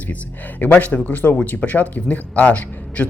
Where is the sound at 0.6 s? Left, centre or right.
Left.